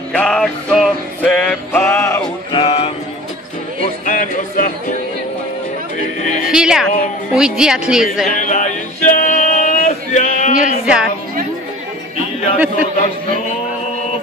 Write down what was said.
Как солнце по утрам, пусть оно заходит. Филя, уйди от Лизы. Нельзя. И одно должно.